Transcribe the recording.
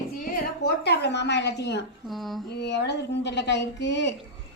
ஏதோ போட்டாப்ல மாமா எல்லாத்தையும். இது எவ்வளவு இருக்குன்னு தெரியலக்கா. இருக்கு.